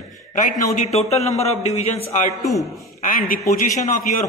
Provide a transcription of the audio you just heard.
Right now the total number of divisions are 2 and the position of your